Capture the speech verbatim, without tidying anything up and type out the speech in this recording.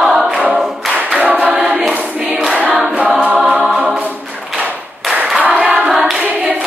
You're gonna miss me when I'm gone. I got my ticket.